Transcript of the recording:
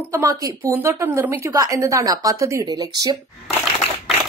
മുക്തമാക്കി പൂന്തോട്ടം നിർമ്മിക്കുക എന്നതാണ് പദ്ധതിയുടെ ലക്ഷ്യം.